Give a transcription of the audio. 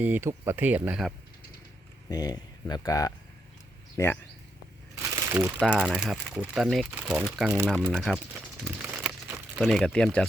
มีทุกประเทศนะครับ นี่แล้วก็ เนี่ย กูต้านะครับกูต้าเน็กของกังนำนะครับ ตัวนี้ก็เตรียมจะ